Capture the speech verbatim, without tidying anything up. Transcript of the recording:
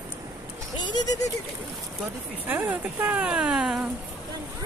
Tu ada fish. Oh, ketam.